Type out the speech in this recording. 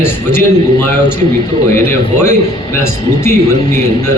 સ્વજન ગુમાયો છે મિત્રો એને હોય, અને આ સ્મૃતિ વનની અંદર.